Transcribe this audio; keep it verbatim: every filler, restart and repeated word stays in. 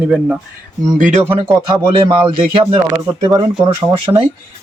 নেবেন না। ভিডিও ফোনে কথা বলে মাল দেখে আপনারা অর্ডার করতে পারবেন, কোনো সমস্যা নাই।